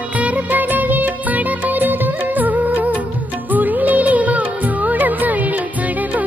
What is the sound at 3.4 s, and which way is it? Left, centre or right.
Music, right.